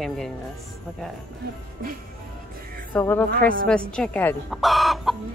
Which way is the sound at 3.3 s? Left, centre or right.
Right.